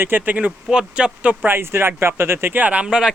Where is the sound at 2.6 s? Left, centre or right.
Right.